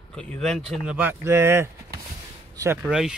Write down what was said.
Got your vents in the back there, separation.